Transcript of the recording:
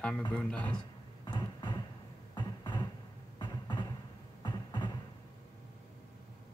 Time a boon dies.